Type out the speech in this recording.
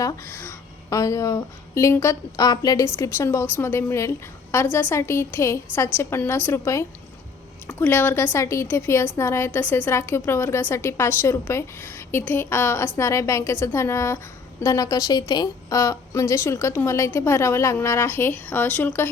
Link आपल्या description बॉक्समध्ये मिळेल. अर्जासाठी इथे 750 रुपये खुल्या वर्गासाठी इथे फी असणार आहे. तसेच राखीव प्रवर्गासाठी 500 रुपये इथे असणार आहे. बँकेचं धनाकर्ष इथे म्हणजे शुल्क तुम्हाला इथे भरावं लागणार आहे. शुल्क.